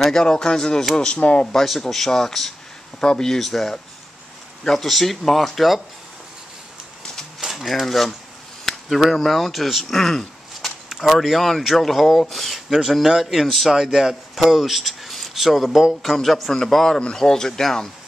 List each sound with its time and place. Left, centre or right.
0.0 s speech: centre; by 1.5 s left
1.5 s speech: centre
7.3 s a sound: centre
7.8 s speech: centre
9.9 s speech: centre
10.6 s a sound: centre
11.6 s speech: centre